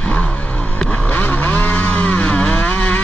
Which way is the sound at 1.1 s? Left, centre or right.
Left.